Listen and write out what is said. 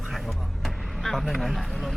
ขายมาก่อนแป๊บนึงนะ